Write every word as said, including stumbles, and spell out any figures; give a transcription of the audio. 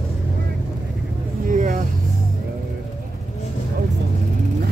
Yeah.